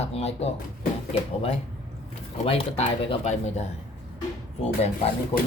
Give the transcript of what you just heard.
กมายก็เก็บเอาไว้ เอาไว้ก็ตายไปก็ไปไม่ได้ สู้แบ่งปันให้คน